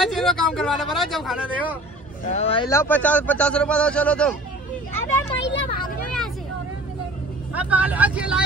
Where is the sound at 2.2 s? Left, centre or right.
Left.